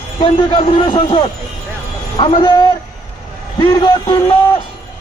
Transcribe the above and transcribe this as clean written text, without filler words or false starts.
কেন্দ্রীয় কার্যনির্বাহী সংসদ আমাদের দীর্ঘ 3 মাস।